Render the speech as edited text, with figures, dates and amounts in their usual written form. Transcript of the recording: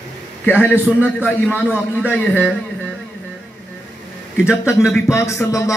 कि अहले सुन्नत का ईमान व अकीदा ये है कि जब तक नबी पाक सल्लल्लाहु।